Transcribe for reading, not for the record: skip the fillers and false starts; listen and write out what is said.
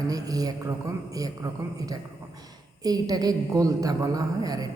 এই একরকম, এই একরকম, এটা একরকম। এইটাকে গোলতা বলা হয় আর এটা।